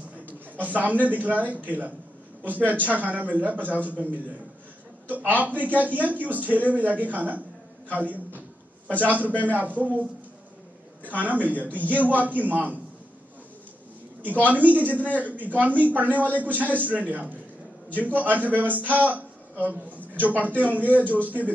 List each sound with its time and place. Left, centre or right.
0.3 s a sound: right
1.0 s a man's voice: right
11.1 s a man's voice: right
11.6 s speech: left
11.9 s a man's voice: right
14.2 s a man's voice: right
16.1 s speech: left
16.3 s a man's voice: right